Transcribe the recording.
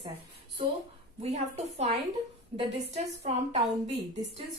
है। So we have to find the distance from town B. Distance.